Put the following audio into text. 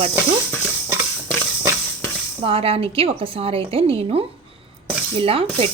వారానికి ఒకసారి అయితే నేను ఇలా.